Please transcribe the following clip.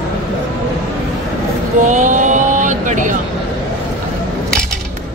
बहुत बढ़िया।